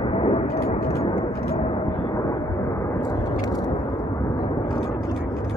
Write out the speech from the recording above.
(no speech)